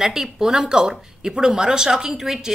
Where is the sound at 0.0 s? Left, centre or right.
Centre.